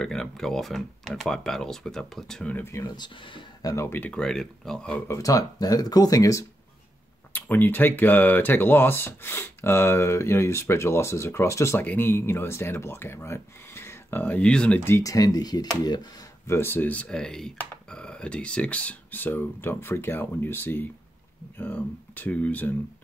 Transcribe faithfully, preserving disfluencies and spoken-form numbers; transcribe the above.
Are going to go off and, and fight battles with a platoon of units, and they'll be degraded uh, over time. Now, the cool thing is, when you take uh, take a loss, uh, you know, you spread your losses across, just like any, you know, standard block game, right? Uh, you're using a D ten to hit here versus a, uh, a D six, so don't freak out when you see um, twos and